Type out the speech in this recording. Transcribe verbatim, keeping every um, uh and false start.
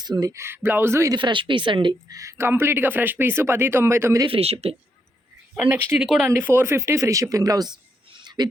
వస్తుంది బ్లౌజు. ఇది fresh piece అండి, కంప్లీట్గా ఫ్రెష్ పీసు. పది తొంభై తొమ్మిది, free shipping. And next ఇది కూడా అండి, four fifty, free shipping, blouse.